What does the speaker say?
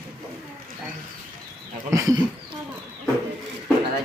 Ako na.